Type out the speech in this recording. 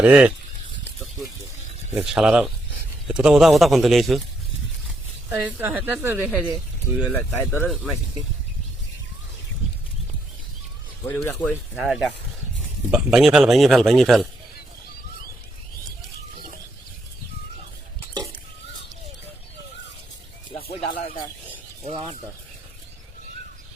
রে দেখ শালারা, তোতা ওটা ওটা কোন তুলে আইছু? তুই তাই তোর মাইসি কই ওরা কই না। ভেঙে ফেল, ভেঙে ফেল, ভেঙে ফেল। কই ডালাটা ও আমার তো।